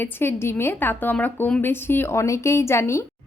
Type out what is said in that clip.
ডিমে, তা তো আমরা কম বেশি অনেকেই জানি।